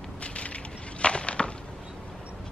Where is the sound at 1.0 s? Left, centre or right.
Left.